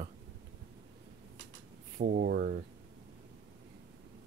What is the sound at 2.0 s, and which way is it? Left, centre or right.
Speech, right.